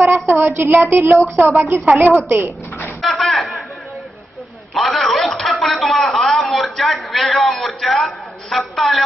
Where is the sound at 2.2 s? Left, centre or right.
Right.